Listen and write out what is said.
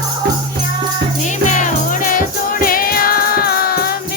हो गया। नी मैं हुण सुनेआ।